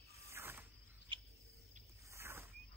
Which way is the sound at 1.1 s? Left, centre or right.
Centre.